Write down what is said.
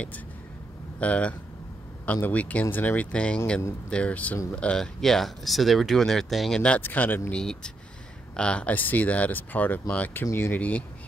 On the weekends and everything, and there's some, yeah, so they were doing their thing, and that's kind of neat. I see that as part of my community.